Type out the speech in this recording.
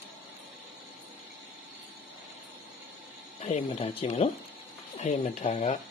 အဲ့ ammeter ကြည့်မယ်နော်။အဲ့ ammeter က